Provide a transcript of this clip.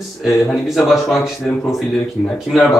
Hani bize başvuran kişilerin profilleri kimler? Kimler